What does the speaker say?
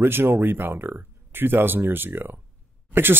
Original rebounder, 2,000 years ago.